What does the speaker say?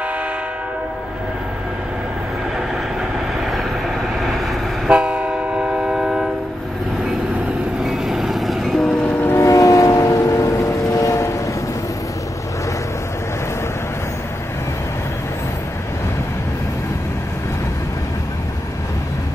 (no speech)